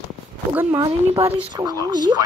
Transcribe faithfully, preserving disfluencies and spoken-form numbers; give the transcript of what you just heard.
वो गन मार ही नहीं पा रही इसको। ये।